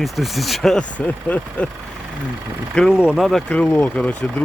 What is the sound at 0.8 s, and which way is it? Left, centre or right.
Speech, left.